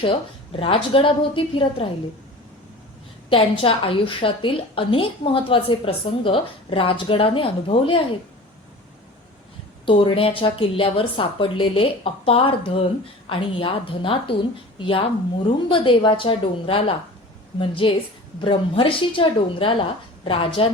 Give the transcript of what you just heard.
राजगडाभोवती फिरत राहिले. त्यांच्या आयुष्यातील अनेक महत्वाचे प्रसंग राजगडाने अनुभवले आहेत. तोरण्याच्या किल्ल्यावर सापडलेले अपार धन आणि या धनातून या मुरुंब देवाच्या डोंगराला, म्हणजेच ब्रह्मर्षीच्या डोंगराला राजा.